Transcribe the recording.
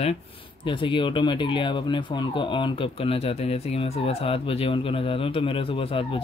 जैसे कि ऑटोमेटिकली आप अपने फ़ोन को ऑन कब करना चाहते हैं, जैसे कि मैं सुबह 7 बजे ऑन करना चाहता हूँ तो मेरा सुबह 7 बजे।